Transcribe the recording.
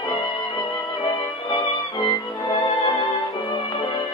(no speech)